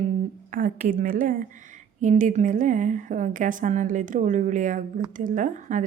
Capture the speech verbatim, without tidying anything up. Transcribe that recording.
ಹಾಕಿದ್ಮೇಲೆ, ಹಿಂಡಿದ ಮೇಲೆ ಗ್ಯಾಸ್ ಆನಲ್ಲಿದ್ದರೆ ಹುಳಿ ಹುಳಿ ಆಗಿಬಿಡುತ್ತೆ ಎಲ್ಲ.